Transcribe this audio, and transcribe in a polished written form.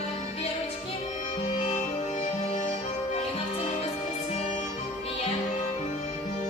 Две ручки. Полина втянулась красиво. Вия.